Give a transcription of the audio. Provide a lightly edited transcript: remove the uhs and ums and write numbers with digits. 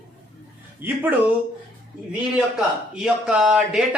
ఇప్పుడు వీరి యొక్క ఈ యొక్క డేటా.